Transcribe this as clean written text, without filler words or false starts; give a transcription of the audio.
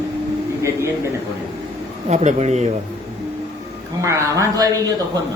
બીજે દી એને બેને પડ્યો. આપણે ભણીએ એવા. હમણાં વાંધો આવી ગયો તો ફોનમાં.